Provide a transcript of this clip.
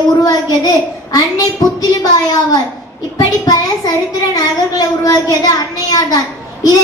உருவாக்கியது அன்னை புத்திலிபாய் ஆவார். இப்படி பல சரித்திர நாயகர்களை உருவாக்கியது அன்னையார் தான். இதை